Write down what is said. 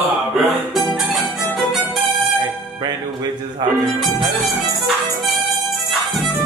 Hey, brand new whip just hopping.